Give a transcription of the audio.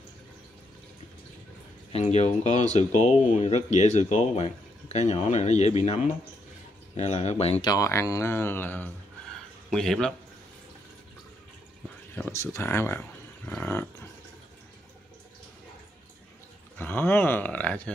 Ăn vô cũng có sự cố, rất dễ sự cố các bạn. Cá nhỏ này nó dễ bị nấm lắm, nên là các bạn cho ăn nó là nguy hiểm lắm. Mình sẽ thả vào. Đó. Đó, đã chưa?